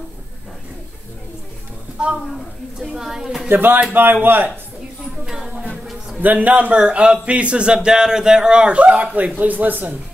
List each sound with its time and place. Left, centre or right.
2.0 s a woman's voice: centre
2.3 s a woman's voice: centre
3.4 s a man's voice: right
5.2 s a sound: centre
6.2 s speech: right